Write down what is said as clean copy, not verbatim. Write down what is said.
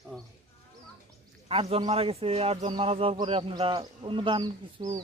8 জন মারা গেছে। 8 জন মারা যাওয়ার পরে আপনারা অনুদান কিছু?